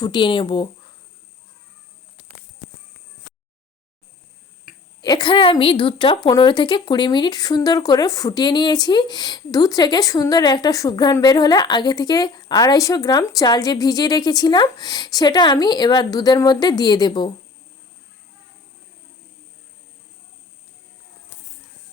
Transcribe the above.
ফুটিয়ে নেব। এখানে আমি দুধটা 15 থেকে 20 মিনিট সুন্দর করে ফুটিয়ে নিয়েছি। দুধ থেকে সুন্দর একটা সুঘ্রাণ বের হলে আগে থেকে 250 গ্রাম চাল যে ভিজিয়ে রেখেছিলাম সেটা আমি এবার দুধের মধ্যে দিয়ে দেব।